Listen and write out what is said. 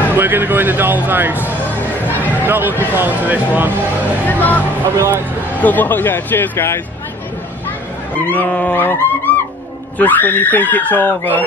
We're going to go in the doll's house. Not looking forward to this one. Good luck. I'll be like, good luck, yeah, cheers guys. No. Just when you think it's over.